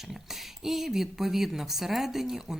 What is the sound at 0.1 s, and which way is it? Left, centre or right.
Speech, centre.